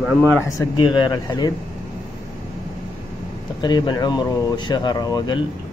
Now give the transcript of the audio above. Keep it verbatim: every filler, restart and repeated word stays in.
طبعا ما راح اسقيه غير الحليب، تقريبا عمره شهر أو أقل.